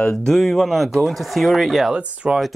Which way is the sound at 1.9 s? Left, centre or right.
Centre.